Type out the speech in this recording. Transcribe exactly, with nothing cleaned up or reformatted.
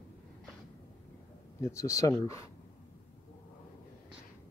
It's a sunroof.